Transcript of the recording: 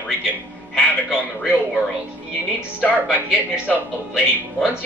Wreaking havoc on the real world. You need to start by getting yourself a label. Once